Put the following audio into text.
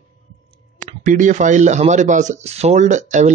PDF file हमारे पास sold.